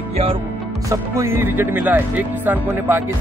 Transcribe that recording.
किया और सबको ही रिजल्ट मिला है। एक किसान को ने बाकी।